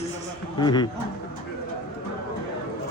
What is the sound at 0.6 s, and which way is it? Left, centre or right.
Speech, centre.